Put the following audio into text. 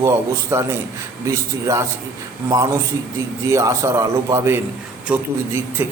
অবস্থানে বৃশ্চিক রাশি মানসিক দিক দিয়ে আশার আলো পাবেন। চতুর্দিক থেকে।